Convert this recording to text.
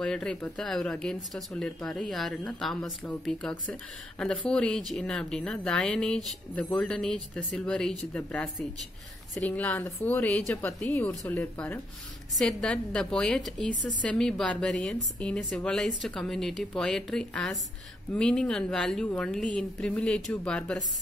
Poetry பற்றி அவர் அகேன்ஸ்டாக சொல்லியிருப்பாரு. யாருன்னா Thomas love peacocks. அந்த ஃபோர் ஏஜ் என்ன அப்படின்னா the iron age, the golden age, the silver age, the brass age. சரிங்களா? அந்த ஃபோர் ஏஜை பற்றி இவர் சொல்லியிருப்பாரு. Said that the poet is a semi-barbarians in a civilized community. Poetry has meaning and value only in primitive barbarous.